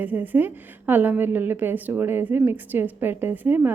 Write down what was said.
వేసేసి అల్లం వెల్లుల్లి పేస్ట్ కూడా వేసి మిక్స్ చేసి పెట్టేసి.